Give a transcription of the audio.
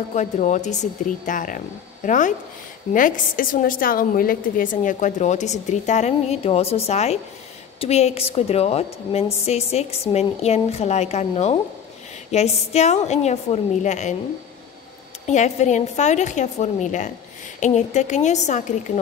Kwadratiese drieterm. Right? Niks is veronderstel om moeilik te wees aan jou kwadratiese drieterm nie. Daar is hy. 2x kwadraat min 6x min 1 gelyk aan 0. Jy stel in jou formule in. Jy vereenvoudig jou formule en jy tik in jou sakrekenaar.